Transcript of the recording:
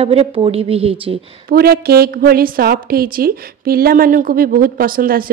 ଭାବରେ ପୋଡ଼ି ବି ହେଇଛି, ପୁରା କେକ୍ ଭଳି ସଫ୍ଟ ହେଇଛି। ପିଲାମାନଙ୍କୁ ବି ବହୁତ ପସନ୍ଦ ଆସିବ।